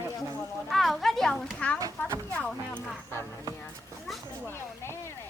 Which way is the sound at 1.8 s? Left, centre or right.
Right.